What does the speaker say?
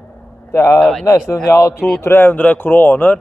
Det er nesten, ja, 200-300 kroner.